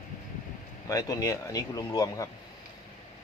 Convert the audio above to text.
ไม้ต้นนี้อันนี้คือรวมๆครับ